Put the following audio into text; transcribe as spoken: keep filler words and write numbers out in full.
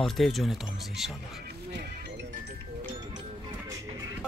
Martayev jo'natamiz inshaalloh.